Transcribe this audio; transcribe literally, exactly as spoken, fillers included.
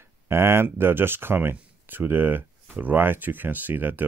And they're just coming to the right. You can see that there